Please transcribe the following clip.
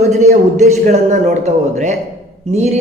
ಯೋಜನೆಯ ಉದ್ದೇಶಗಳನ್ನು ನೋಡ್ತಾ ಹೋದರೆ, ನೀರಿನ.